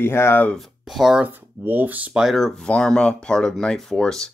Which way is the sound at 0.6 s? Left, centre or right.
Centre.